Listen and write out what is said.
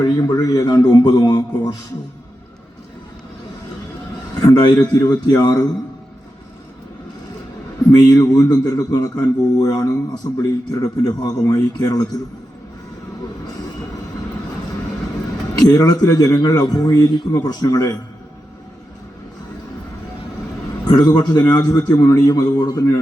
കഴിയുമ്പോൾ ഏതാണ്ട് 9 വർഷം. 2026 മെയ്യിൽ വീണ്ടും തിരഞ്ഞെടുപ്പ് നടക്കാൻ പോവുകയാണ്. അസംബ്ലി തിരഞ്ഞെടുപ്പിന്റെ ഭാഗമായി കേരളത്തിലും. കേരളത്തിലെ ജനങ്ങൾ അഭിമുഖീകരിക്കുന്ന പ്രശ്നങ്ങളെ ഇടതുപക്ഷ ജനാധിപത്യ മുന്നണിയും അതുപോലെ തന്നെ.